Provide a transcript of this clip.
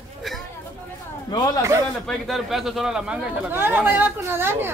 No, la Sara le puede quitar un pedazo solo a la manga y se la No, la voy a llevar con la Dania.